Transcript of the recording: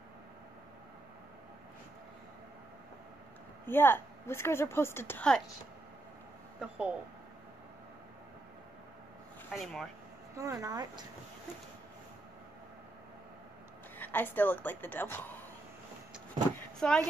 Yeah, whiskers are supposed to touch the hole. Anymore. No, they're not. I still look like the devil. So I